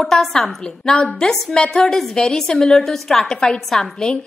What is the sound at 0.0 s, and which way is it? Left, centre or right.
A woman's voice, centre.